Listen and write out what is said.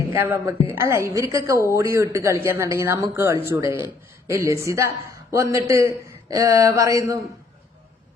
കാരണം നമുക്ക് അല്ല, ഇവർക്കൊക്കെ ഓഡിയോ ഇട്ട് കളിക്കാന്നുണ്ടെങ്കിൽ നമുക്ക് കളിച്ചൂടെ? ലസിത വന്നിട്ട് പറയുന്നു.